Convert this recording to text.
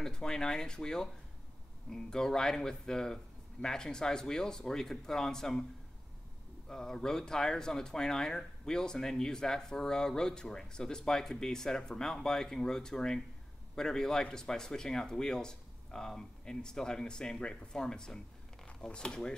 And a 29-inch wheel and go riding with the matching size wheels, or you could put on some road tires on the 29er wheels and then use that for road touring. So this bike could be set up for mountain biking, road touring, whatever you like, just by switching out the wheels and still having the same great performance in all the situations.